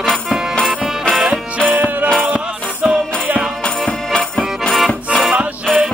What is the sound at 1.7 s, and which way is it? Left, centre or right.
Music, right.